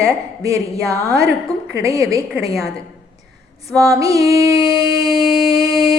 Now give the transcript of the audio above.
வேறு யாருக்கும் கிடையவே கிடையாது. சுவாமியே.